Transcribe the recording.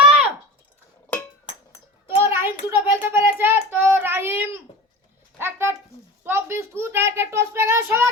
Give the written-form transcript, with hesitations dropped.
তো রাহিম দুটো ফেলতে পেরেছে। তো রাহিম একটা টপ বিস্কুট আর একটা টোস্ট পেয়ে গেল। সবাই।